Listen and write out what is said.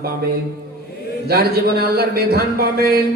পাবেন, যার জীবনে আল্লাহর বিধান পাবেন।